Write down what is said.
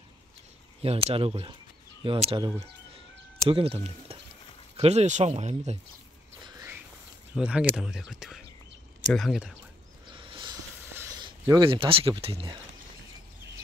이거 하나 자르고요. 이거 하나 자르고요. 두 개만 달면 됩니다. 그래서 수확 많이 합니다. 이거 한 개 달면 될 것 같고요. 여기 한 개 달고요. 여기 지금 5개 붙어 있네요.